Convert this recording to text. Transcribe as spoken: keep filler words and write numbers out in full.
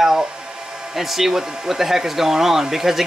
Out and see what the, what the heck is going on, because the